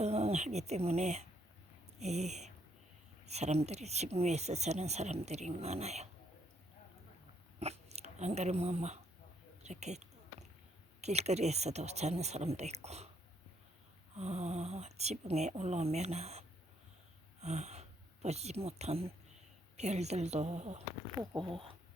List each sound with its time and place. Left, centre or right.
0.0 s speech: right
7.6 s speech: right
9.6 s a sound: right
11.0 s speech: right
14.2 s speech: right